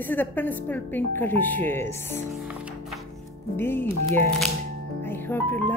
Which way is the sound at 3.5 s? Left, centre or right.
Centre.